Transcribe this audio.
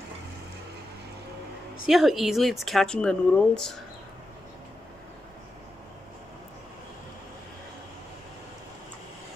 See how easily it's catching the noodles?